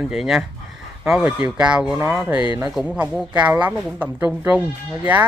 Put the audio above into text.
Anh chị nha. Nói về chiều cao của nó thì nó cũng không có cao lắm, nó cũng tầm trung trung. Nó giá.